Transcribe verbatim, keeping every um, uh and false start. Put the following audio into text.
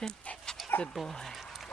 Good boy.